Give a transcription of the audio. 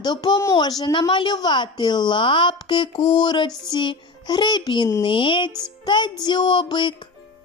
Допоможе намалювати лапки курочці, гребінець та дзьобик.